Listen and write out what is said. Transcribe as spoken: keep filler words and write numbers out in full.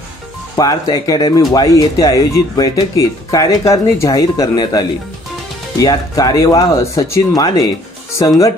Parth academy Wai येथे आयोजित बैठकीत कार्यकारिणी जाहीर करण्यात आली. यात कार्यवाह सचिन माने, संघटक.